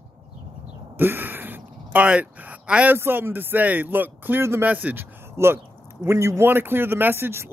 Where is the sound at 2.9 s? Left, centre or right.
Right.